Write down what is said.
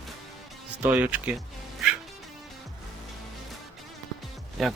Стоючки. Як